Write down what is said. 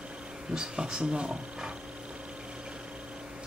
Just fuss a little.